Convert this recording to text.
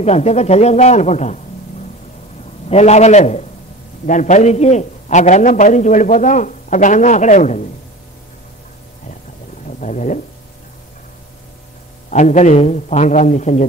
అంతేగా చదివాంగా అనుకుంటాం, ఏం లాభం లేదు. దాని పై నుంచి ఆ గ్రంథం పై నుంచి వెళ్ళిపోతాం, ఆ గ్రంథం అక్కడే ఉంటుంది. అలా కాదన్నమాట ప్రజలు. అందుకని పాండురంగ.